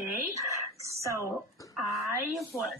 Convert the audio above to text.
So I was.